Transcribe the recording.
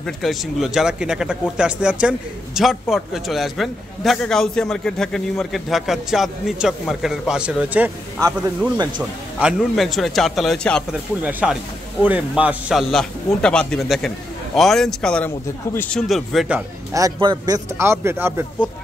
Update কালেকশনগুলো যারা কেনাকাটা করতে আসতে যাচ্ছেন ঝটপট করে চলে আসবেন Dhaka Gausia market, Dhaka new market, Dhaka Chandni Chowk মার্কেটের পাশে রয়েছে আপনাদের নূর ম্যানশন। আর নূর ম্যানশনের চারতলা রয়েছে আপনাদের পূর্ণিমা শাড়ি। ওরে মাশাআল্লাহ, কোনটা বাদ দিবেন? দেখেন অরেঞ্জ কালারের মধ্যে খুবই সুন্দর বেটার, একবারে best update.